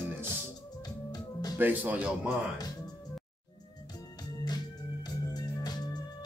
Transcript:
Based on your mind.